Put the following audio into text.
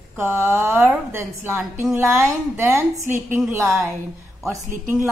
Curve, then slanting line, then sleeping line. और sleeping